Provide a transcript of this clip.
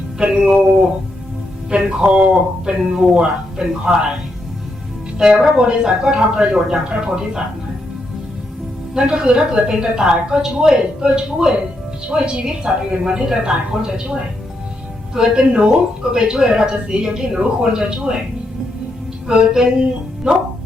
เป็นงู เป็นโค เป็นวัว เป็นควาย แต่พระโพธิสัตว์ก็ทำประโยชน์อย่างพระโพธิสัตว์นะ นั่นก็คือถ้าเกิดเป็นกระต่ายก็ช่วยชีวิตสัตว์อื่นเหมือนที่กระต่ายควรจะช่วย เกิดเป็นหนูก็ไปช่วยราชสีห์อย่างที่หนูควรจะช่วย เกิดเป็นนก